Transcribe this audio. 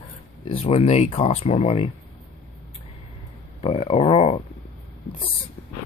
is when they cost more money. But overall, it's